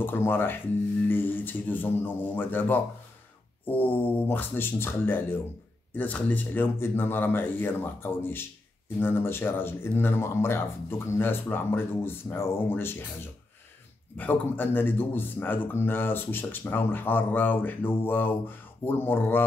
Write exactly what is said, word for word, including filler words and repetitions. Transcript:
دوك المراحل اللي تيدوزو منهم هما دابا، وما خصنيش نتخلى عليهم. الا تخليت عليهم اذن أنا راه ما عيان ما عطاونيش، اذن أنا ماشي راجل، اذن أنا ما عمري عرفت دوك الناس ولا عمري دوزت معاهم ولا شي حاجة. بحكم انني دوزت مع دوك الناس وشاركت معاهم الحارة والحلوه والمرة.